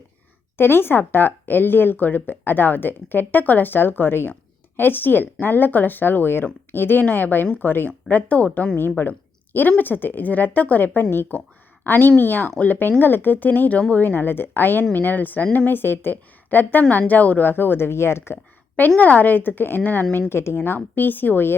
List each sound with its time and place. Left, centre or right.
0.5 s speech: left
8.1 s speech: left
8.7 s speech: left
18.9 s speech: left
20.3 s a woman's voice: left
20.6 s speech: left